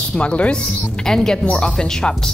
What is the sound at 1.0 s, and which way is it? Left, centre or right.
Speech, centre.